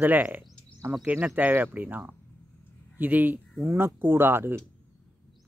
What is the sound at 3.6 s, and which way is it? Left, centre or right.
Speech, right.